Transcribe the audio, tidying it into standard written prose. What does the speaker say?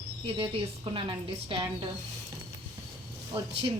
ఇదే తీసుకున్నానండి స్టాండ్ వచ్చింది.